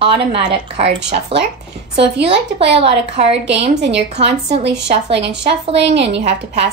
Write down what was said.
Automatic Card Shuffler. So if you like to play a lot of card games and you're constantly shuffling and shuffling and you have to pass